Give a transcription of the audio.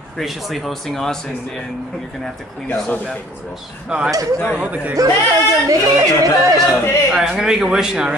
Graciously hosting us, and you're gonna have to clean this up afterwards. Oh, I have to hold the cake. All right, I'm gonna make a wish now.